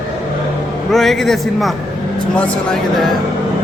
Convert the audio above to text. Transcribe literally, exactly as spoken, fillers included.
Bro, ಹೇಗಿದೆ cinema? ತುಂಬ ಚೆನ್ನಾಗಿದೆ.